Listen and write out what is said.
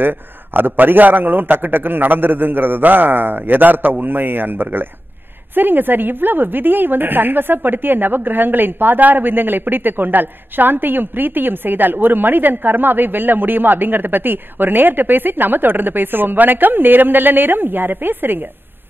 அது பரிகாரங்களும் டக்கு டக்குன்னு நடந்துருதுங்கிறது தான் யதார்த்த உண்மை அன்பர்களே. சரிங்க சார், இவ்வளவு விதியை வந்து தன்வசப்படுத்திய நவகிரகங்களின் பாதார விந்தங்களை பிடித்துக் கொண்டால், சாந்தியும் பிரீத்தியும் செய்தால் ஒரு மனிதன் கர்மாவை வெல்ல முடியுமா அப்படிங்கறத பத்தி ஒரு நேரத்தை பேசிட்டு நாம தொடர்ந்து பேசுவோம். வணக்கம், நேரம் நல்ல நேரம், யார பேசுறீங்க?